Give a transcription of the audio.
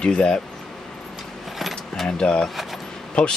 Do that. And post.